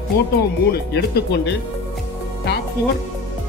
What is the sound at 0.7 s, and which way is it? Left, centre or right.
Speech, left.